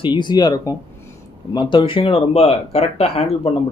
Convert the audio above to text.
ஈஸியாக இருக்கும். மற்ற விஷயங்களை ரொம்ப கரெக்டாக ஹேண்டில் பண்ண முடியும்.